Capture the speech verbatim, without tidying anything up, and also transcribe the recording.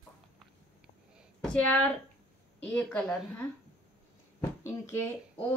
चार ये कलर हैं इनके। और।